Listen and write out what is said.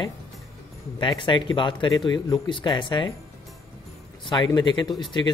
Back side की बात करें तो लुक इसका ऐसा है। साइड में देखें तो इस तरीके।